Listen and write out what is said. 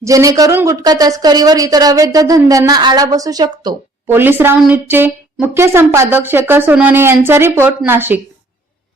जेणेकरून गुटखा तस्करीवर इतर अवैध धंद्यांना आळा बसू शकतो. पोलीस राऊंड न्यूजचे मुख्य संपादक शेखर सोनवणे यांचा रिपोर्ट, नाशिक.